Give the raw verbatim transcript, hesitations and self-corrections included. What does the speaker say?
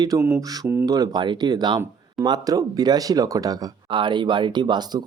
To move সুন্দর বাড়িটির দাম মাত্র বিরাশি লক্ষ টাকা। আর এই বাড়িটি বাস্তু।